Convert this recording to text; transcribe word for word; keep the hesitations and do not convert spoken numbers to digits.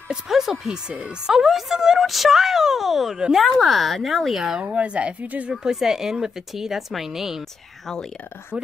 It's puzzle pieces. Oh, where's the little child? Nella, Nalia, or what is that? If you just replace that N with the T, that's my name. Talia. What